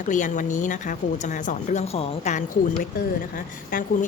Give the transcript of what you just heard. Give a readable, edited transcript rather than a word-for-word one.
นักเรียนวันนี้นะคะครูจะมาสอนเรื่องของการคูณเวกเตอร์นะคะ การคูณเว